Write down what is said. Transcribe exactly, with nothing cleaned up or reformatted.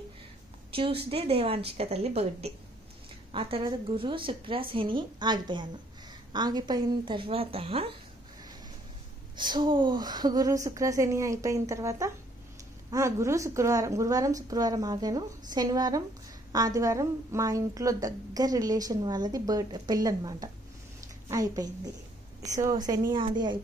Tuesday Devanshika తల్లి birthday. ఆ తర్వాత గురు శుక్ర శని ఆగిపోయాను. ఆగిపోయిన తర్వాత సో గురు శుక్ర శని అయిపోయిన తర్వాత గురు శుక్రవారం గురువారం శుక్రవారం ఆగాను. శనివారం ఆదివారం మా ఇంట్లో దగ్గర రిలేషన్ వాళ్ళది బర్త్ పెళ్ళి అనమాట అయిపోయింది. సో శని ఆది అయిపోయింది.